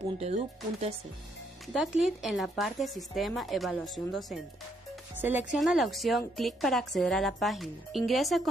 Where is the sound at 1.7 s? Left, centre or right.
Centre.